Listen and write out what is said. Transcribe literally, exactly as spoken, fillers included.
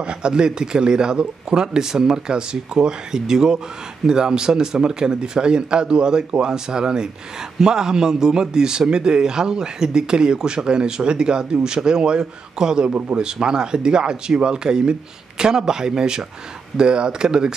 Atletica la yidhaahdo, kuna dhisan markaasi koox xidigo nidaamsan, islamarkaana difaaciyan aada u adag oo aan sahlanayn. Ma aha manduumadiisa mid ay hal xidig keliya ku shaqeynayso. Xidiga haddii uu shaqeyn waayo, kooxdu ay burburayso. Macnaha xidiga cajiiba halkaa yimid kana baxay meesha aad ka dharag.